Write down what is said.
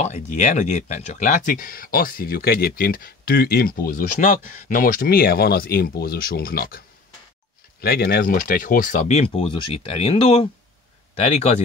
Egy ilyen, hogy éppen csak látszik, azt hívjuk egyébként tűimpulzusnak. Na most milyen van az impulzusunknak? Legyen ez most egy hosszabb impulzus, itt elindul, telik az